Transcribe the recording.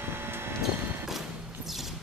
(no speech)